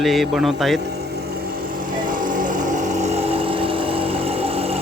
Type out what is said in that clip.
हे बनवत आहेत.